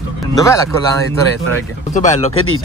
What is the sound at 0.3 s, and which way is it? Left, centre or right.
Speech, centre.